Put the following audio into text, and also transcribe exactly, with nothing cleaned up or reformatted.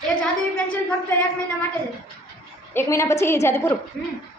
એ જાદુઈ પેન્સિલ ફક્ત એક મહિના માટે જ હતી. એક મહિના પછી જાદુ પૂરું. હમ.